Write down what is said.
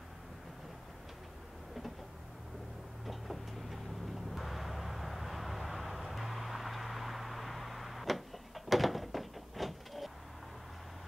(no speech)